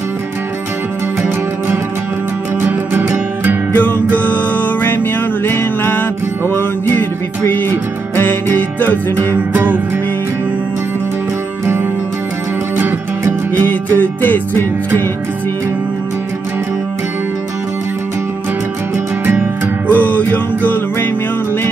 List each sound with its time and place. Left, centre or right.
2.6 s music: right
3.7 s music: left
9.3 s music: right
13.6 s music: left
19.9 s music: left